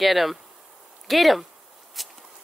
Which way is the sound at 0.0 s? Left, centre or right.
Centre.